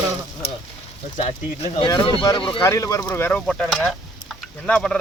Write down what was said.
சட்டி விரவு பாரு ப்ரோ, கறியில் பாரு ப்ரோ, விரவு போட்டானுங்க. என்ன பண்றது?